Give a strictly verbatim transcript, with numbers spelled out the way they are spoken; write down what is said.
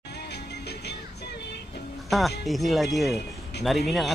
Ha, inilah dia. Menarik minat.